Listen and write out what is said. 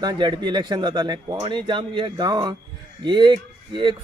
ZP election जातालें, कोणीच आमगे गांवां एक एक.